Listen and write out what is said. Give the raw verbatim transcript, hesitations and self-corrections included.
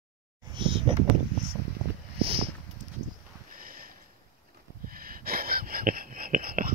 Yes.